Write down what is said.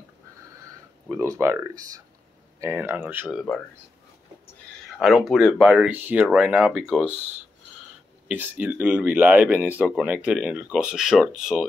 With those batteries. And I'm going to show you the batteries. I don't put a battery here right now because it'll be live and it's not connected and it'll cause a short. So